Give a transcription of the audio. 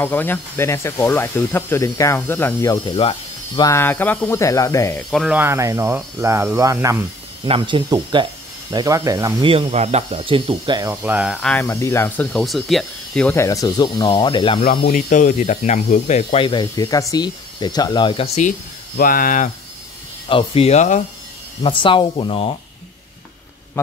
Các bác nhé. Bên em sẽ có loại từ thấp cho đến cao, rất là nhiều thể loại. Và các bác cũng có thể là để con loa này nó là loa nằm trên tủ kệ. Đấy, các bác để nằm nghiêng và đặt ở trên tủ kệ, hoặc là ai mà đi làm sân khấu sự kiện thì có thể là sử dụng nó để làm loa monitor, thì đặt nằm hướng về quay về phía ca sĩ để trợ lời ca sĩ. Và ở phía mặt sau của nó,